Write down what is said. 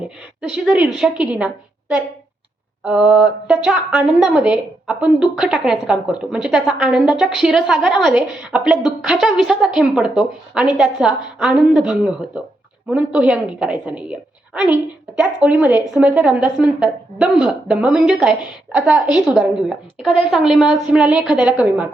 तशी जर ईर्ष्या केली ना तर त्याच्या आनंदामध्ये आपण दुःख टाकण्याचं काम करतो. म्हणजे त्याचा आनंदाच्या क्षीरसागरामध्ये आपल्या दुःखाच्या विसाचा थेंब पडतो आणि त्याचा आनंदभंग होतो. म्हणून तोही अंगीकारायचा नाही आहे. आणि त्याच ओळीमध्ये समर्थ रामदास म्हणतात दंभ. दंभ म्हणजे काय? आता हेच उदाहरण घेऊया. एखाद्याला चांगले मार्क्स मिळाले, एखाद्याला कमी मार्क्स.